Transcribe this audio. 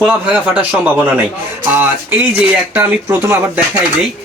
খোলা ভাঙা ফাটার সম্ভাবনা নাই। আর এই যে একটা আমি প্রথম আবার দেখাই দিই।